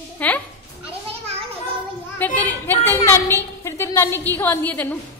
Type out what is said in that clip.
हैं? फिर तेरी नानी की खवांदी है तेनू?